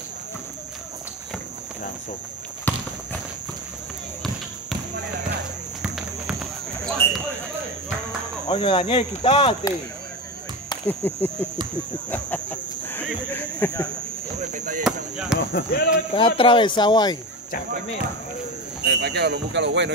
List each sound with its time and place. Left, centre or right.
5.8 s music: centre
7.0 s a sound: centre
8.5 s speech: left
10.7 s chop: centre
11.1 s a sound: centre
12.1 s speech: centre
14.4 s speech: right
14.8 s speech: centre
15.5 s speech: left
16.1 s speech: left
18.9 s speech: right